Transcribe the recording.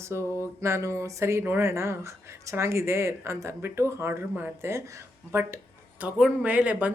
So ನಾನು ಸರಿ ನೋಡೋಣ, ಚೆನ್ನಾಗಿದೆ ಅಂತ ಅಂದ್ಬಿಟ್ಟು ಆರ್ಡ್ರ್ ಮಾಡಿದೆ. ಬಟ್ ತೊಗೊಂಡ್ಮೇಲೆ ಬಂದು.